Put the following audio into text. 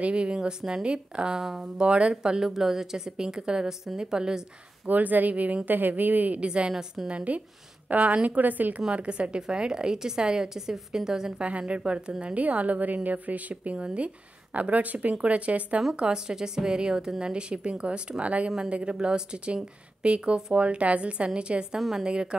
Weaving వస్తుందండి. Border, పళ్ళు, blouse వచ్చేసి పింక్ కలర్ వస్తుంది. పళ్ళు గోల్డ్ జరీ వీవింగ్తో హెవీ డిజైన్ వస్తుందండి. అన్నీ కూడా silk mark certified. Each sari వచ్చేసి 15,500 పడుతుందండి. All over India free shipping ఉంది. అబ్రాడ్ షిప్పింగ్ కూడా చేస్తాము. కాస్ట్ వచ్చేసి వేరీ అవుతుందండి షిప్పింగ్ కాస్ట్. అలాగే మన దగ్గర blouse stitching, పీకో, fall, tassels అన్నీ చేస్తాం. మన దగ్గర.